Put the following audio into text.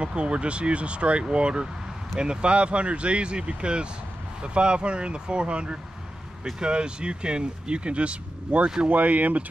We're just using straight water. And the 500 is easy because the 500 and the 400, because you can just work your way in between.